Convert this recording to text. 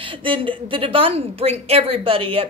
Then the divine will bring everybody up.